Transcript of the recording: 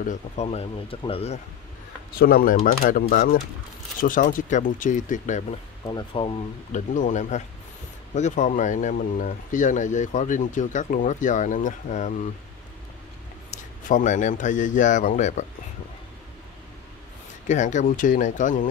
Được, form này em nghĩ chắc nữ. Số 5 này em bán 280 nha. Số 6 chiếc Capucci tuyệt đẹp này, con này form đỉnh luôn anh em ha. Với cái form này anh em mình, cái dây này dây khóa rin chưa cắt luôn, rất dài anh em nha. Form này anh em thay dây da vẫn đẹp ạ. Cái hãng Capucci này có những